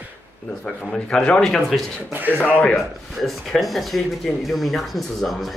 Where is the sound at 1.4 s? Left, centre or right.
Centre.